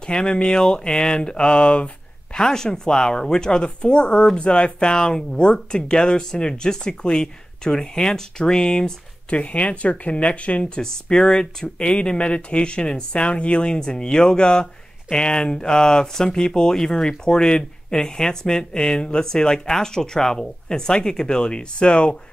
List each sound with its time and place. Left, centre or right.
0.0 s speech: centre